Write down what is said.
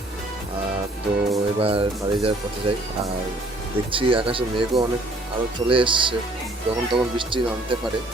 আর তো এবার বাড়ি যাওয়ার পথে যাই। আর দেখছি আকাশে মেঘও অনেক আরও চলে এসছে, যখন তখন বৃষ্টি নামতে পারে।